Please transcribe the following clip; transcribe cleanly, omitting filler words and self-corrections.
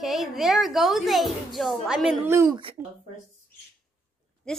Okay, there goes Angel. I mean Luke. This